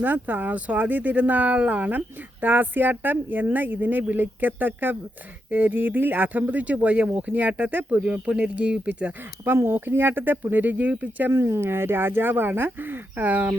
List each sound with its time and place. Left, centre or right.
0.0 s speech: right
9.4 s speech: right
11.3 s speech: right